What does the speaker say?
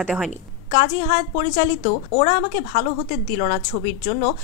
হয়নি। কাজী হায়াত পরিচালিত ওরা আমাকে ভালো হতে দিল না ছবির জন্য।